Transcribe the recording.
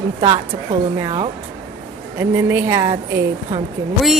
Thought to pull them out. And then they have a pumpkin wreath.